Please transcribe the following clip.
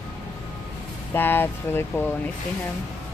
That's really cool. Let me see him.